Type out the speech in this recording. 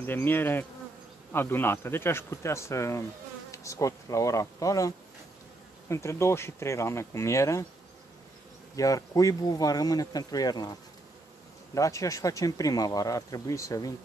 De miere adunată. Deci aș putea să scot la ora actuală între 2 și 3 rame cu miere, iar cuibul va rămâne pentru iernat. Dar aceeași face în primăvară, ar trebui să vin.